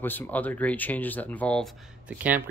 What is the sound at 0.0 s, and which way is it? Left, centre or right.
Speech, centre.